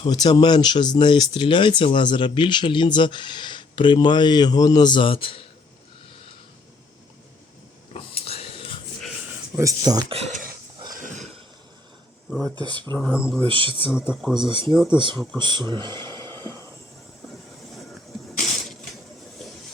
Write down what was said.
Оця менша з неї стріляється лазер, а більша лінза приймає його назад. Ось так. Давайте спробуємо ближче це отако засняти, сфокусую.